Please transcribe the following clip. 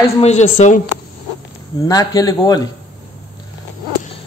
Mais uma injeção naquele Gol ali.